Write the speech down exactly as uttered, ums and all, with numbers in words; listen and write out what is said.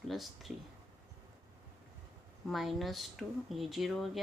Plus three minus two, ये zero हो गया।